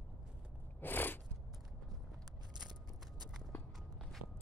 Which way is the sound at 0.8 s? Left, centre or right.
Left.